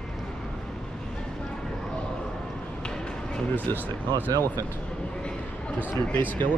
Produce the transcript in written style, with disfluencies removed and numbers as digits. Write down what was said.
What is this thing? Oh, it's an elephant. Just your basic elephant.